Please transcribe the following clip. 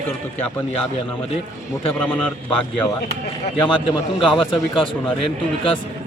करतो की आपण या अभियानामध्ये मोठ्या प्रमाणावर भाग घ्यावा. या माध्यमातून गावाचा विकास होणार आहे आणि तो विकास.